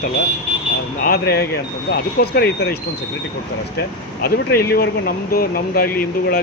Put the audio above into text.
ಅಲ್ಲ, ಆದರೆ ಹೇಗೆ ಅಂತಂದು ಅದಕ್ಕೋಸ್ಕರ ಈ ಥರ ಇಷ್ಟೊಂದು ಸೆಕ್ಯೂರಿಟಿ ಕೊಡ್ತಾರೆ ಅಷ್ಟೇ. ಅದು ಬಿಟ್ಟರೆ ಇಲ್ಲಿವರೆಗೂ ನಮ್ಮದಾಗಲಿ ಹಿಂದೂಗಳಾಗಲಿ.